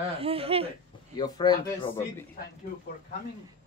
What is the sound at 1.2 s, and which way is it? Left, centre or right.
Speech, centre.